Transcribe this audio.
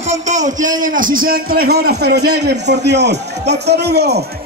Con todos, lleguen, así sean 3 horas, pero lleguen, por Dios. Doctor Hugo.